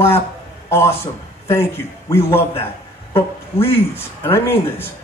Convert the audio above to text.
Clap, awesome. Thank you. We love that. But please, and I mean this,